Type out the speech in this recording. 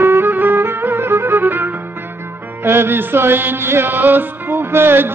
Έδυσε ο ήλιος που φεύγει.